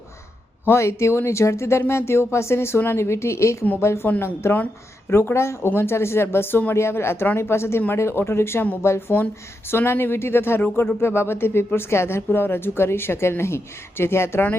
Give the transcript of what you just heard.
હોય તેઓની ઝડપી દરમિયાન તેઓ પાસેની સોનાની વીંટી એક, મોબાઈલ ફોન નંગ 3, રોકડા 39,200 મળી આવેલ. આ ત્રણેય પાસેથી મળેલ auto rickshaw, mobile phone, સોનાની વીંટી તથા રોકડ રૂપિયા બાબતે પેપર્સ કે આધાર પુરાવા રજૂ કરી શકેલ નહીં, જેથી આ ત્રણેય.